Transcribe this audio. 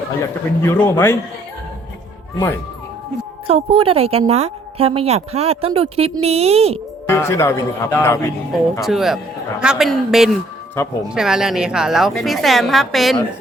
ใครอยากจะเป็นฮีโร่ไหม ไม่ เขาพูดอะไรกันนะ ถ้าไม่อยากพลาดต้องดูคลิปนี้ ชื่อดาวินครับ ดาวิน โอ้ชื่อแบบพากย์เป็นเบน ครับผม ใช่ไหมเรื่องนี้ค่ะ แล้วพี่แซมพากย์เป็น